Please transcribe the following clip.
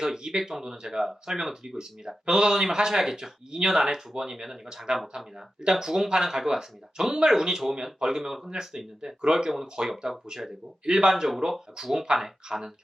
200 정도는 제가 설명을 드리고 있습니다. 변호사 선임을 하셔야겠죠. 2년 안에 두 번이면 이건 장담 못합니다. 일단 구공판은 갈 것 같습니다. 정말 운이 좋으면 벌금형으로 끝낼 수도 있는데 그럴 경우는 거의 없다고 보셔야 되고 일반적으로 구공판에 가는